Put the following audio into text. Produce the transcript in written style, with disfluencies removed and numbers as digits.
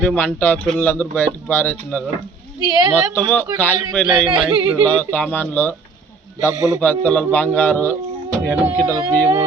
మంట పిల్లలందరూ బయటకు పారేస్తున్నారు. మొత్తము కాలిపోయినాయి మా ఇంట్లో సామాన్లు, డబ్బులు, 10 తులాలు బంగారు, 8 క్వింటాల బియ్యము.